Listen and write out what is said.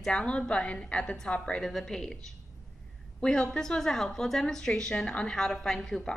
Download button at the top right of the page. We hope this was a helpful demonstration on how to find coupons.